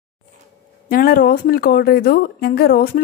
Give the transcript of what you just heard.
ഞങ്ങൾ rose milk order ചെയ്തു. ഞങ്ങൾക്ക് റോസ് മിൽക്ക്.